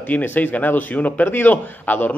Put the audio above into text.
Tiene 6 ganados y 1 perdido. Adornó.